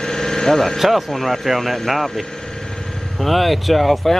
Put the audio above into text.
That's a tough one right there on that knobby. All right, y'all, found.